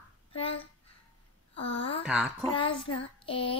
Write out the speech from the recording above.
Prazno A. Tako. Prazno E.